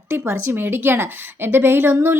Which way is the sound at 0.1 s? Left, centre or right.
Right.